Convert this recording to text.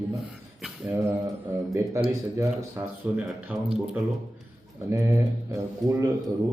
42,758 બોટલો અને કુલ.